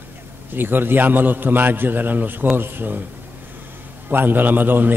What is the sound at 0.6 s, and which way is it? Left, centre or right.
A man's voice, right.